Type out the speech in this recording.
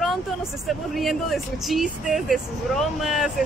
Pronto nos estemos riendo de sus chistes, de sus bromas, de